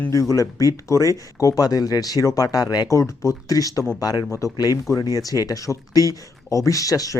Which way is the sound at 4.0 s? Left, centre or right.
Left.